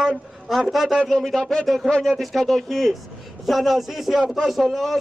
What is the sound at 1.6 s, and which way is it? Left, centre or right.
A man's voice, centre.